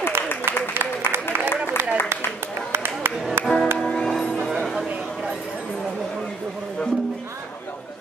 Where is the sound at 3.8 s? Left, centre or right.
Centre.